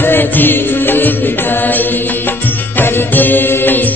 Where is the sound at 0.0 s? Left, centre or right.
Left.